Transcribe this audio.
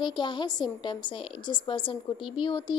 क्या है, सिम्टम्स हैं। जिस पर्सन को टीबी होती।